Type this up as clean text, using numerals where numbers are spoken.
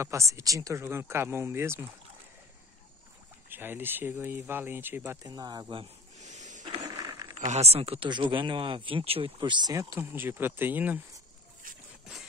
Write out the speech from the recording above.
Capacetinho, tô jogando com a mão mesmo. Já ele chega aí valente aí batendo na água. A ração que eu tô jogando é uma 28% de proteína.